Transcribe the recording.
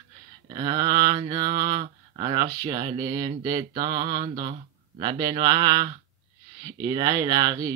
Ah non, alors je suis allé me détendre dans la baignoire. Et là, il arrive.